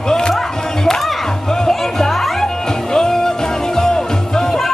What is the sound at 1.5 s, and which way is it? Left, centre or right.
Music, centre.